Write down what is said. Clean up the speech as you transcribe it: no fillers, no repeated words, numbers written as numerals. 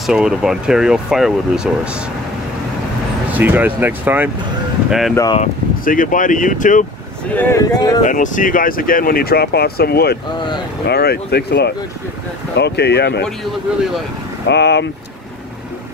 Episode of Ontario Firewood Resource. See you guys next time. And say goodbye to YouTube. See you. And we'll see you guys again when you drop off some wood. All right, thanks a lot. Okay, yeah, man. What do you really like?